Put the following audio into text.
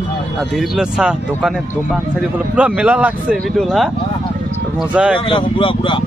আর ধীরবিলের চা দোকানে দোকান চাৰিওফালে পুৰা মেলা লাগছে মিটুল, হা মজা একদম। পুৰা।